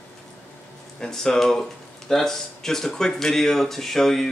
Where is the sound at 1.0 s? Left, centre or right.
Centre.